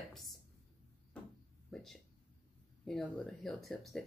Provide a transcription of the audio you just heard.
Which, you know, little heel tips that